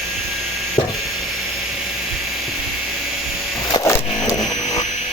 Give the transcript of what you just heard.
(no speech)